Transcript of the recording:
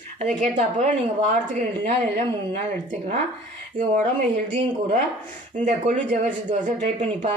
அதை கேட்டால் போல் நீங்கள் வாரத்துக்கு 2 நாள் இல்லை 3 நாள் எடுத்துக்கலாம். இது உடம்பு ஹெல்த்தியும் கூட. இந்த கொள்ளு ஜவ்வரிசி தோசை ட்ரை பண்ணி பாருங்க.